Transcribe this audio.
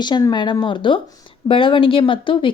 Madam ಅವ್ರದ್ದು ಬೆಳವಣಿಗೆ ಮತ್ತು.